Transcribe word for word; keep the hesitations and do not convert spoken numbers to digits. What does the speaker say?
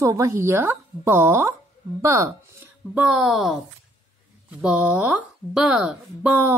Over here, B, B, Bob, B, B, Bob.